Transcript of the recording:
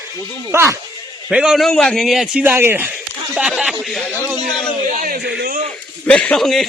ဟာဘယ်ကောင်တော့ကငယ်ငယ်ချီးစားခဲ့တာဘယ်ကောင်ငယ်။